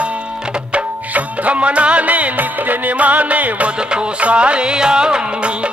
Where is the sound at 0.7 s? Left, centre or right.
Right.